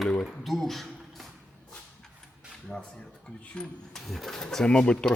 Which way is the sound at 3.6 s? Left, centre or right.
Centre.